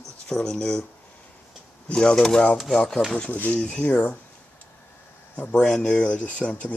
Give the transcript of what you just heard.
It's fairly new. The other valve covers were these here. They're brand new. They just sent them to me.